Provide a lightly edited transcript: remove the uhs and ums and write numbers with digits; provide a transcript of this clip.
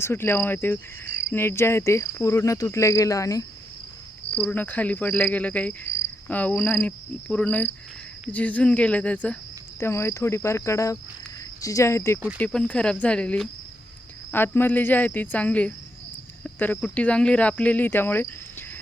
सुटल्यामुळे ते नेट जे आहे ते पूर्ण तुटलं गेलं आणि पूर्ण खाली पडलं गेलं. काही उन्हाने पूर्ण झिजून गेलं त्याचं. त्यामुळे थोडीफार कडाची जी आहे ते कुट्टी पण खराब झालेली. आतमधली जी आहे ती चांगली, तर कुट्टी चांगली रापलेली, त्यामुळे.